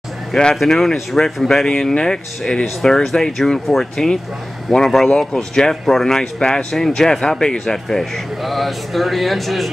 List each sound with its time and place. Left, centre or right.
0.6 s speech: centre